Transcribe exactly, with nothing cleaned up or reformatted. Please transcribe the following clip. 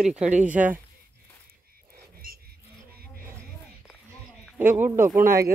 खड़ी है। ये बुढ़ो कौन आ गया?